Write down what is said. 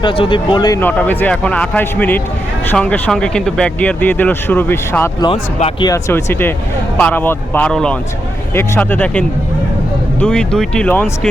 যদি বলি 9টা বেজে এখন 28 মিনিট, সঙ্গে সঙ্গে কিন্তু ব্যাক গিয়ার দিয়ে দিল সুরভি 7 লঞ্চ, বাকি আছে ওই সিটে পারাবত 12 লঞ্চ। একসাথে দেখেন দুইটি লঞ্চ।